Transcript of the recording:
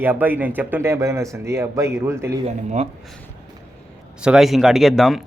ఈ అబ్బాయి నేను చెప్తుంటే భయం వేస్తుంది, ఈ అబ్బాయి ఈ రూల్ తెలియదేమో. సో గైస్ ఇంకా అడిగేద్దాం.